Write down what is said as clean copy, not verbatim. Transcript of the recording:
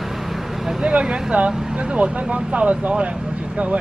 这个原则就是我灯光照的时候呢，我请各位。